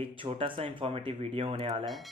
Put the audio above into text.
एक छोटा सा इंफॉर्मेटिव वीडियो होने वाला है।